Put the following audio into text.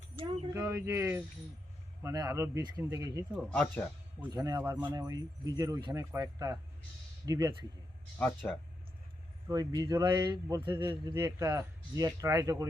তো ওই যে মানে আলুর বীজ কিনতে গেছি তো। আচ্ছা। ওইখানে আবার মানে ওই বীজের ওইখানে কয়েকটা ডিবিয়া থুইছে। আচ্ছা। তো ওই বীজওয়ালাই বলছে যে যদি একটা দিয়ে ট্রাইটা করি।